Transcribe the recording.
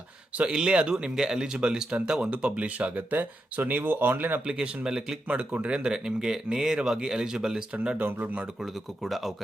So ಇಲ್ಲೇ ಅದು ನಿಮಗೆ ಎಲಿಜಿಬಲ್ ಲಿಸ್ಟ್ ಅಂತ ಒಂದು ಪಬ್ಲಿಷ್ ಆಗುತ್ತೆ. ಸೊ ನೀವು ಆನ್ಲೈನ್ ಅಪ್ಲಿಕೇಶನ್ ಮೇಲೆ ಕ್ಲಿಕ್ ಮಾಡಿಕೊಂಡ್ರೆ ಅಂದ್ರೆ ನಿಮಗೆ ನೇರವಾಗಿ ಎಲಿಜಿಬಲ್ ಲಿಸ್ಟ್ ಅನ್ನ ಡೌನ್ಲೋಡ್ ಮಾಡಿಕೊಳ್ಳೋದಕ್ಕೂ ಕೂಡ ಅವಕಾಶ.